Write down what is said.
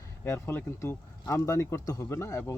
এর ফলে কিন্তু আমদানি করতে হবে না এবং।